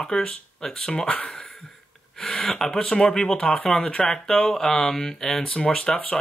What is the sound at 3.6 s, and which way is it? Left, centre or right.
Speech, centre.